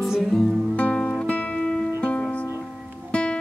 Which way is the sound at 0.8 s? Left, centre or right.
Left.